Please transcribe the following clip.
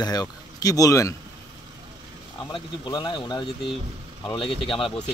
বিধায়ক, কি বলবেন? আমরা কিছু বলা নাই, ওনার যদি ভালো লেগেছে কি আমরা বসে।